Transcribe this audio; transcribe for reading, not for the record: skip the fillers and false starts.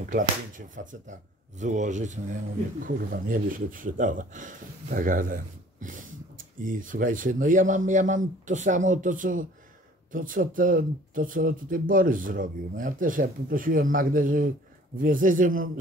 Klapnięciem faceta wyłożyć, no ja mówię, kurwa, mnie by się przydała taka ten. I słuchajcie, no ja mam to samo, to co tutaj Borys zrobił. No ja poprosiłem Magdę, że mówię, zejdź.